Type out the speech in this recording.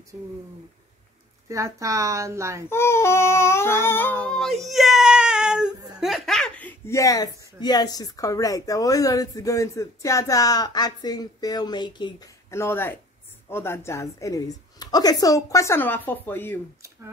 To theater line. Oh, yes! Yes, yes, she's correct. I always wanted to go into theater, acting, filmmaking, and all that jazz. Anyways, okay, so question number 4 for you.